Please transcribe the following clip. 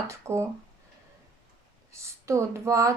120.